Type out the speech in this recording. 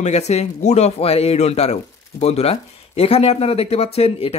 কমে গেছে good of war এই ড্রোনটারও। বন্ধুরা, এখানে আপনারা দেখতে পাচ্ছেন এটা।